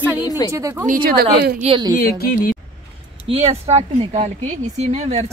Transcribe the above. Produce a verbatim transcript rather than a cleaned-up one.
नीचे देखो, नीचे देखो, ये लीफ, ये एक ही लीफ, ये एक्सट्रैक्ट निकाल के इसी में।